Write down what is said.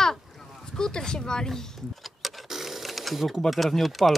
Skuter się wali. Tylko Kuba teraz nie odpala.